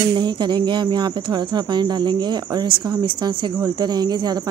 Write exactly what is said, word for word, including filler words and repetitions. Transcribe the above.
नहीं करेंगे, हम यहाँ पे थोड़ा थोड़ा पानी डालेंगे और इसको हम इस तरह से घोलते रहेंगे। ज़्यादा।